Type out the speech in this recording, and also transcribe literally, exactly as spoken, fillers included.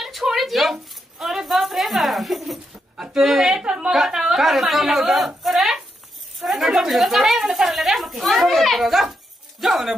छोड़ जी। अरे बाप रे बाप। अते रे तोर मौत आओ का रे तोर मौत करे करे तोर मौत काहे मन करले रे हमके? जा जाओ ने।